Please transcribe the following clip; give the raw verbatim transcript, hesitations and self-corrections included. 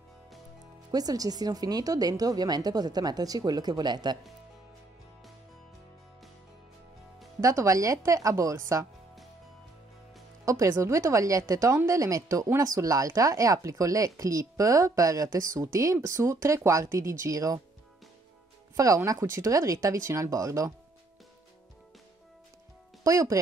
Questo è il cestino finito, dentro ovviamente potete metterci quello che volete. Da tovagliette a borsa. Ho preso due tovagliette tonde, le metto una sull'altra e applico le clip per tessuti su tre quarti di giro. Farò una cucitura dritta vicino al bordo. Poi ho preso